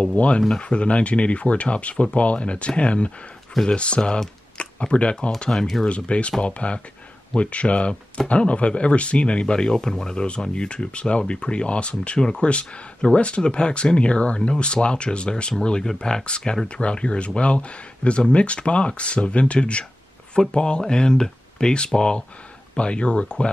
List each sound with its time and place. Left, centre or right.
0.0 s speech: left
5.5 s speech: centre
5.9 s speech: left; by 10.2 s centre
10.2 s speech: left